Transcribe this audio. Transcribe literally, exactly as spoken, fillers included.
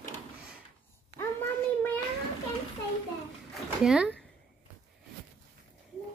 Oh, Mommy, Mama can stay there. Yeah?